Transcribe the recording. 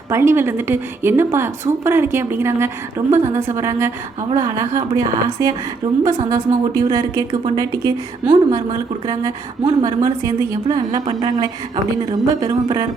பழனிவேல் இருந்துட்டு என்னப்பா சூப்பராக இருக்கே அப்படிங்கிறாங்க. ரொம்ப சந்தோஷப்படுறாங்க. அவ்வளோ அழகாக அப்படியே ஆசையாக ரொம்ப சந்தோஷமாக ஊட்டி விடுறாரு கேக்கு பொண்டாட்டிக்கு. 3 மருமகள் கொடுக்குறாங்க. 3 மருமகளும் சேர்ந்து எவ்வளோ நல்லா பண்ணுறாங்களே அப்படின்னு ரொம்ப பெருமைப்படுறாரு.